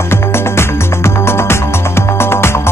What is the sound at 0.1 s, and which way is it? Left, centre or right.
Music, left.